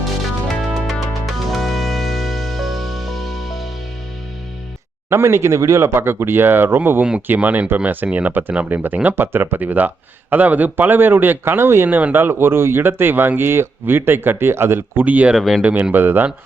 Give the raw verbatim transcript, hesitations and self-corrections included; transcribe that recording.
நம்ம இன்னைக்கு இந்த வீடியோவில் பார்க்கக்கூடிய ரொம்பவும் முக்கியமான இன்ஃபர்மேஷன் என்ன பற்றின அப்படின்னு பார்த்தீங்கன்னா பத்திரப்பதிவு தான். அதாவது பல பேருடைய கனவு என்னவென்றால் ஒரு இடத்தை வாங்கி வீட்டை கட்டி அதில் குடியேற வேண்டும் என்பதுதான்.